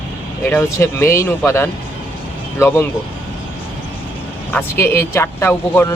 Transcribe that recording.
এটা হচ্ছে মেইন উপাদান লবঙ্গ। আজকে এই চারটা উপকরণ।